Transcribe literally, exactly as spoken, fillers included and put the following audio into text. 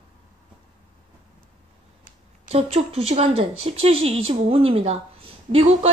접촉 두 시간 전 십칠 시 이십오 분입니다. 미국과